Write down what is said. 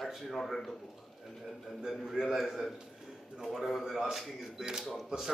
Actually not read the book. And then you realize that, whatever they're asking is based on perception.